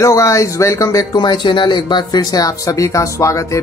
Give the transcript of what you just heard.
Hello guys, welcome back to my channel. एक बार फिर से आप सभी का स्वागत है।